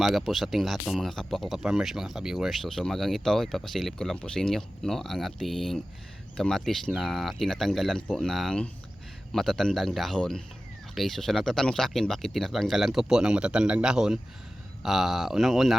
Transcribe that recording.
Umaga po sa ating lahat ng mga kapwa ko ka-farmers, mga ka-viewers. So sa umagang ito, ipapasilip ko lang po sa inyo, no, ang ating kamatis na tinatanggalan po ng matatandang dahon. Okay, so sa nagtatanong sa akin bakit tinatanggalan ko po ng matatandang dahon, unang-una,